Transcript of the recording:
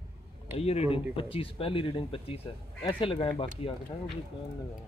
ये रीडिंग 25, पहली रीडिंग 25 है। ऐसे लगाएं, बाकी आके।